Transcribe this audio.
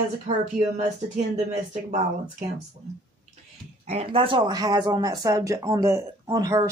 Has a curfew and must attend domestic violence counseling. And that's all it has on that subject, on her.